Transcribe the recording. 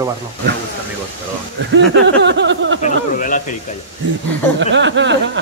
Probarlo. No me gusta, amigos, perdón. Apenas probé la jericalla.